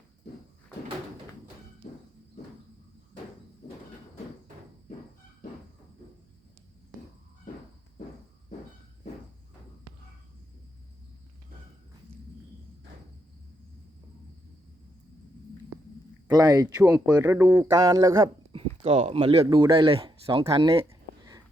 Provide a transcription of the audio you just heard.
ใกล้ช่วงเปิดฤดูกาลแล้วครับ ก็มาเลือกดูได้เลยสองคันนี้